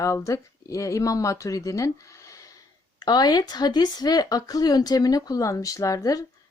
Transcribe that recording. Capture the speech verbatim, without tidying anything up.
Aldık. E, İmam Maturidi'nin. Ayet, hadis ve akıl yöntemini kullanmışlardır.